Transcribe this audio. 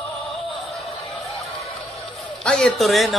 Ay, ito rin.